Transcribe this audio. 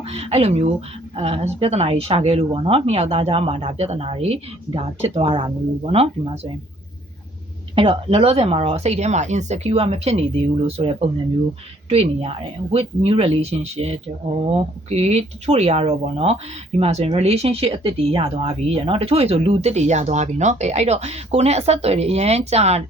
အဲ့လိုမျိုးအဲပြဿနာတွေရှာခဲ့လို့ပေါ့နော်နှစ်ယောက်သားကြားမှာဒါပြဿနာတွေဒါဖြစ်သွားတာမျိုးပေါ့နော်ဒီမှာဆိုရင်အဲ့တော့လောလောဆယ်မှာတော့စိတ်ထဲမှာ insecure မဖြစ်နေသေးဘူးလို့ဆိုတဲ့ပုံစံမျိုးတွေ့နေရတယ် with new relationship။ Oh, okay တချို့တွေကတော့ပေါ့နော်ဒီမှာဆိုရင် relationship အသစ်တွေရသွားပြီတဲ့နော်တချို့တွေဆိုလူအသစ်တွေရသွားပြီနော်အဲအဲ့တော့ကိုနဲ့အဆက်အသွယ်တွေအရမ်းကြာ။